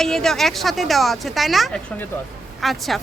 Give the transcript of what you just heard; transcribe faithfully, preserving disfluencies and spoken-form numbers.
ইয়ে দেওয়া একসাথে দেওয়া আছে, তাই না? একসঙ্গে তো আছে। আচ্ছা।